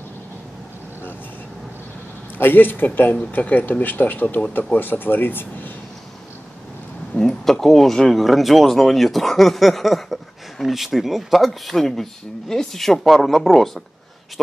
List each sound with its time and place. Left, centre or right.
2.3 s speech: left
7.2 s speech: centre